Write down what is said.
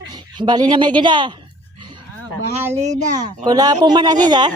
Bali na may gida. Bahali na. Kulapo man na siya.